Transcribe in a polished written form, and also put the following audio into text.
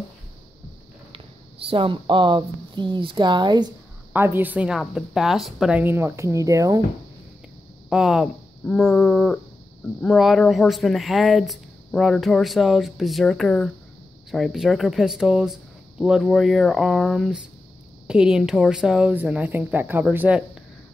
Some of these guys. Obviously not the best, but I mean, what can you do? Marauder Horseman heads, Marauder torsos, Berserker pistols, Blood Warrior arms, Cadian torsos, and I think that covers it.